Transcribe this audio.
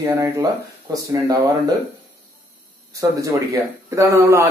ചെയ്യാനായിട്ടുള്ള ക്വസ്റ്റ്യൻ ഉണ്ടാവാറുണ്ട്. ശ്രദ്ധിച്ച് പഠിക്കുക. ഇതാണ് നമ്മൾ.